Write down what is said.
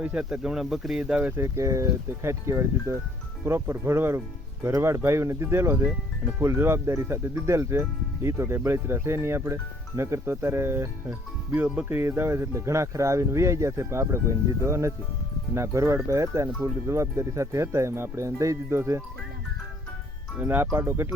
વિચારતા કે હમણાં બકરી ઈદ આવે છે કે તે ખાટકી વાળી દીધો. પ્રોપર ભરવાડ ભાઈઓને દીધેલો છે અને ફૂલ જવાબદારી સાથે દીધેલ છે. એ તો કંઈ બળતરા છે નહીં આપણે, નકર તો અત્યારે બીઓ બકરી ઈદ આવે છે એટલે ઘણા ખરા આવીને વૈયા ગયા છે, પણ આપણે કોઈને દીધો નથી. અને આ ભરવાડ ભાઈ હતા અને ફૂલ જવાબદારી સાથે હતા, એમાં આપણે એને દઈ દીધો છે. અને આ પાડો કેટલા?